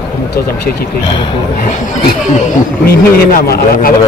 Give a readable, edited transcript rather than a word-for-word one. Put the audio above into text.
Umutoza mushya w'ikipe y'igihugu, ni nk'iyihe nama?